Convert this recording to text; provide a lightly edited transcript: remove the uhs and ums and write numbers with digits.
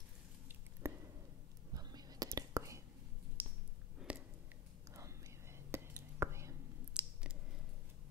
Fammi vedere qui. Fammi vedere qui.